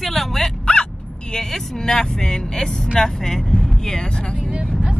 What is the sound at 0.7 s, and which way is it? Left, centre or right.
Vehicle, left.